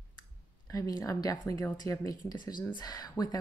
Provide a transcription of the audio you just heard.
I mean, I'm definitely guilty of making decisions without